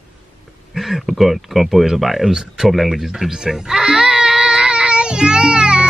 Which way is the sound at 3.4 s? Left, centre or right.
Right.